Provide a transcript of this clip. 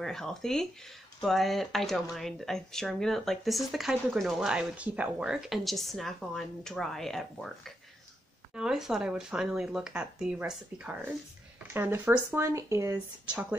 Healthy, but I don't mind. I'm sure I'm gonna, like, this is the type of granola I would keep at work and just snack on dry at work. Now I thought I would finally look at the recipe cards, and the first one is chocolate